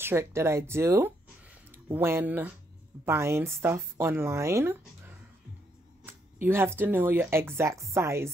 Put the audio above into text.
Trick that I do when buying stuff online. You have to know your exact size.